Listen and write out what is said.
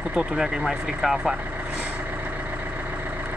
Cu totul, că e mai frică afară.